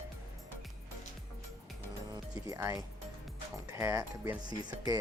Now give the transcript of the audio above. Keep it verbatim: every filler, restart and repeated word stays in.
จี ที ไอ ของแท้ทะเบียนศรีสะเกษ